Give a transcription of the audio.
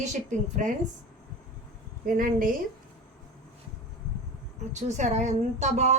Shipping friends, వినండి. చూసారా ఎంత బాగుంది.